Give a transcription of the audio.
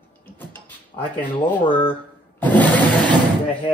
I can lower the head.